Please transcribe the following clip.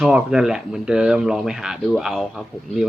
ชอบนั่นแหละเหมือนเดิมลองไปหาดูเอาครับผมนี่